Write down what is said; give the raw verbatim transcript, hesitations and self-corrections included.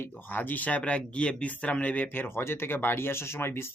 হাজি সাহেবরা গিয়ে বিশ্রাম নেবে, ফের হজে থেকে বাড়ি আসার সময় বিশ্রাম।